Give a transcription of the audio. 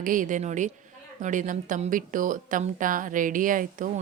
ಇದೆ ನೋಡಿ. ನೋಡಿ, ನಮ್ಮ ತಂಬಿಟ್ಟು ತಮಟ ರೆಡಿ ಆಯಿತು.